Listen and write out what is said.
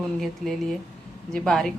घेतलेली आहे, जे बारीक.